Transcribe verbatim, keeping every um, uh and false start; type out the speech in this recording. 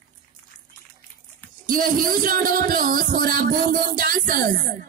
Give a huge round of applause for our Boom Boom dancers.